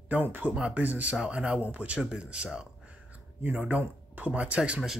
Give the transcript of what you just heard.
Don't put my business out and I won't put your business out. You know, don't put my text message.